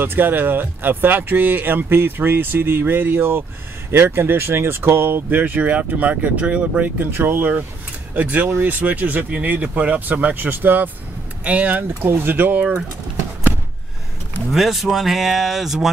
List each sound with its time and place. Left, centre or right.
0.0 s speech: right
7.1 s speech: right
12.1 s speech: right
14.5 s speech: centre